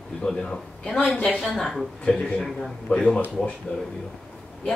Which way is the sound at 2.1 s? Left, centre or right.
Left.